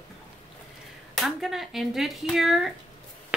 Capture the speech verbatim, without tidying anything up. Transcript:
I'm gonna end it here.